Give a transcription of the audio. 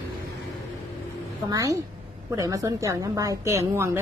ไหม ผู้ใดมาชนแก้วยามบ่ายแก้ง่วงเด้อ